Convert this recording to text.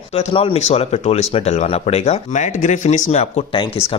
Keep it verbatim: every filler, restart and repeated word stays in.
तो ethanol mix वाला petrol इसमें डलवाना पड़ेगा। Matte grey finish में आपको टैंक इसका।